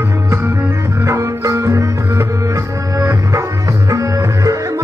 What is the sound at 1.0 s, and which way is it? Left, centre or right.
Music, right.